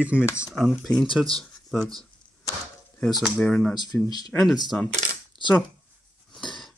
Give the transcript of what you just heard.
Even it's unpainted, but has a very nice finish, and it's done. So.